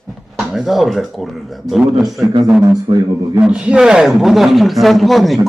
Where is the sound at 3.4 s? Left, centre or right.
Centre.